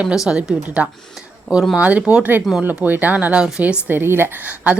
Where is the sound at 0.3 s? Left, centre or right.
Centre; by 4.3 s right.